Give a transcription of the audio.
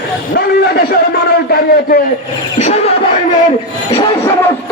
বাংলাদেশের মানুষ দাঁড়িয়েছে সেনাবাহিনীর সেই সমস্ত।